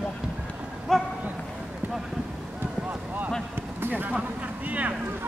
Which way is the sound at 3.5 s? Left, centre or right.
Right.